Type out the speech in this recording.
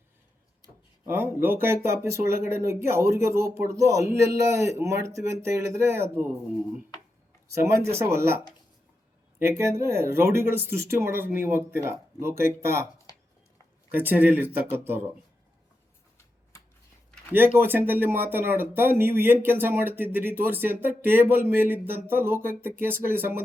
Lokayukta office ಒಳಗಡೆ ನುಗ್ಗಿ ಅವ್ರಿಗೆ ರೋಪ್ ಹೊಡೆದು ಅಲ್ಲೆಲ್ಲ ಮಾಡ್ತೀವಿ ಅಂತ ಹೇಳಿದರೆ ಅದು ಸಮಂಜಸವಲ್ಲ. ಯಾಕೆಂದರೆ ರೌಡಿಗಳು ಸೃಷ್ಟಿ ಮಾಡೋರು ನೀವು ಆಗ್ತೀರಾ ಲೋಕಾಯುಕ್ತ ಕಚೇರಿಯಲ್ಲಿ ಇರ್ತಕ್ಕಂಥವ್ರು. ಏಕವಚನದಲ್ಲಿ ಮಾತನಾಡುತ್ತಾ ನೀವು ಏನು ಕೆಲಸ ಮಾಡುತ್ತಿದ್ದೀರಿ ತೋರಿಸಿ ಅಂತ ಟೇಬಲ್ ಮೇಲಿದ್ದಂಥ ಲೋಕಾಯುಕ್ತ ಕೇಸ್ಗಳಿಗೆ ಸಂಬಂಧ.